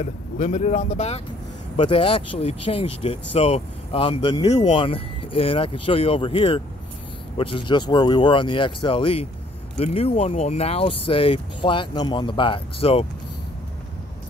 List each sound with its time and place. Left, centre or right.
0.0 s speech: left